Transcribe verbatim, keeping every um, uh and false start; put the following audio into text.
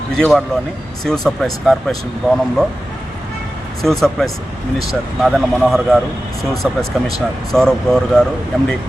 విజయవాడలోని civil supplies corporation భవనంలో civil supplies minister Nadendla Manohar గారు, civil supplies commissioner Saurabh Gaur గారు, ఎండి.